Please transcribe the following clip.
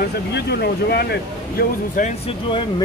सब ये जो नौजवान है ये उस हुसैन से जो है।